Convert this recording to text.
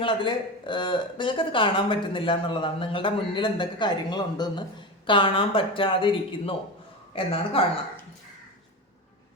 നിങ്ങൾക്കത് കാണാൻ പറ്റുന്നില്ല എന്നുള്ളതാണ്. നിങ്ങളുടെ മുന്നിൽ എന്തൊക്കെ കാര്യങ്ങളുണ്ടെന്ന് കാണാൻ പറ്റാതിരിക്കുന്നു എന്നാണ് കാണുന്നത്.